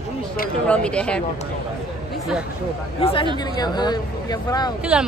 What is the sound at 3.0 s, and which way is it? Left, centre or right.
Speech, centre.